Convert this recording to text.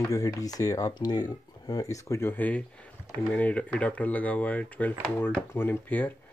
जो है डी से आपने इसको जो है मैंने एडाप्टर लगा हुआ है 12 वोल्ट 1 एम्पियर।